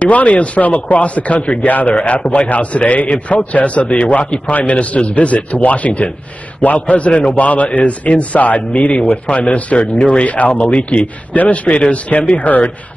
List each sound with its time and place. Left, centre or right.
0.0 s a man's voice: left
2.0 s a man's voice: left
3.1 s a man's voice: left
12.4 s a man's voice: left